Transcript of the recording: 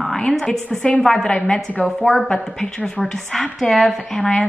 mind. It's the same vibe that I meant to go for, but the pictures were deceptive and I